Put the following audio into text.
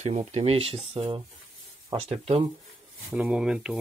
Fim optimiști și să așteptăm. În momentul